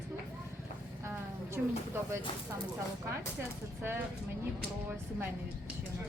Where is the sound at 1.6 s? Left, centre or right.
Centre.